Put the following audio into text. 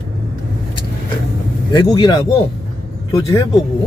외국인하고 교제해보고.